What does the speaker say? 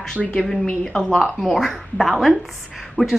Actually given me a lot more balance, which is